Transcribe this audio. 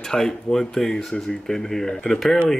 Type one thing since he's been here. And apparently